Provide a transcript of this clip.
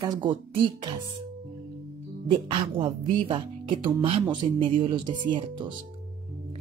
Goticas de agua viva que tomamos en medio de los desiertos.